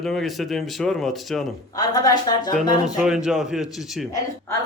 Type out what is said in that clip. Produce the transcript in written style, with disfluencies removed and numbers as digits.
Söylemek istediğim bir şey var mı Hatice Hanım? Arkadaşlar canlarım Ben onu soyunca afiyetçi içeyim. Elif.